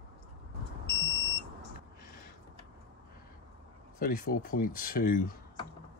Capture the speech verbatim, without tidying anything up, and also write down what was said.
thirty-four point two.